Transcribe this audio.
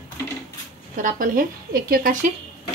तर आपण हे एक एक अशी.